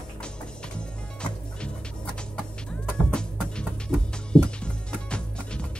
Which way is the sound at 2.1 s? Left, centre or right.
Left.